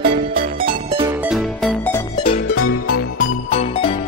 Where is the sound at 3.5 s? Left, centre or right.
Left.